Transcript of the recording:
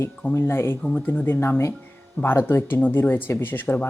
কুমিল্লায় এই গোমতী নদীর নামে ভারতেও একটি নদী রয়েছে, বিশেষ করে।